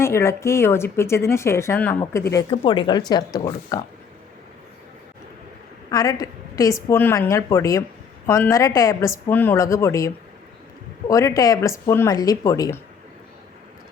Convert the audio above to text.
ഇളക്കി യോജിപ്പിച്ചതിന് ശേഷം നമുക്കിതിലേക്ക് പൊടികൾ ചേർത്ത് കൊടുക്കാം. 1/2 ടീസ്പൂൺ മഞ്ഞൾപ്പൊടിയും 1.5 ടേബിൾ സ്പൂൺ മുളക് പൊടിയും 1 ടേബിൾ സ്പൂൺ മല്ലിപ്പൊടിയും.